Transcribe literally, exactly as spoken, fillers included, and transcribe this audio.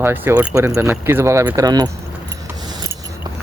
हा शेवटपर्यंत नक्कीच बघा मित्रांनो.